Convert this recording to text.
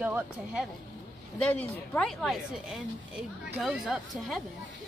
Go up to heaven. There are these bright lights and it goes up to heaven.